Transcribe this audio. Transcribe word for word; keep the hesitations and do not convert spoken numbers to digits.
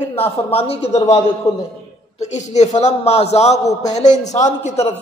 फिर नाफरमानी के दरवाजे खुले। तो इसलिए फलम्मा ज़ागू, पहले इंसान की तरफ।